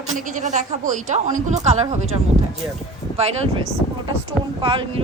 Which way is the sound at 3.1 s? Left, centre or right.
Right.